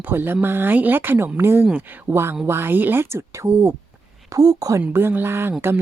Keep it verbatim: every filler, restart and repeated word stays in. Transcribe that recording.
ผลไม้และขนมนึ่ง วางไว้และจุดธูป ผู้คนเบื้องล่างกำ